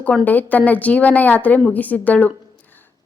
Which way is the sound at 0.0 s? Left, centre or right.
Centre.